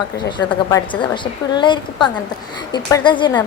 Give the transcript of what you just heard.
ശേഷം ഇതൊക്കെ പഠിച്ചത്. പക്ഷേ പിള്ളേർക്കിപ്പോൾ അങ്ങനത്തെ ഇപ്പോഴത്തെ.